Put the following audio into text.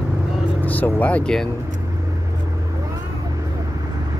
It's a wagon.